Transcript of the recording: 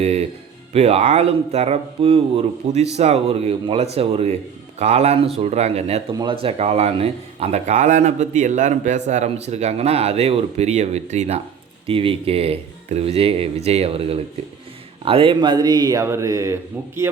இப்போ ஆளும் தரப்பு ஒரு புதுசாக ஒரு முளைச்ச ஒரு காளான்னு சொல்கிறாங்க, நேற்று முளைச்ச காளான்னு. அந்த காளானை பற்றி எல்லாரும் பேச ஆரம்பிச்சிருக்காங்கன்னா அதே ஒரு பெரிய வெற்றி தான் டிவிகே திரு விஜய் அவர்களுக்கு. அதே மாதிரி அவர் முக்கிய.